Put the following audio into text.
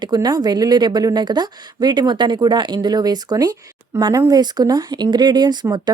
పెట్టుకున్న వెల్లుల్లి రెబ్బలు ఉన్నాయి కదా, వీటి మొత్తాన్ని కూడా ఇందులో వేసుకొని మనం వేసుకున్న ఇంగ్రీడియంట్స్ మొత్తం.